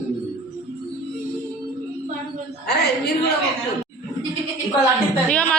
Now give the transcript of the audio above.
అరే మీరు కూడా. ఇక.